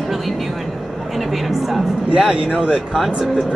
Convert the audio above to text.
Really new and innovative stuff. Yeah, you know, the concept that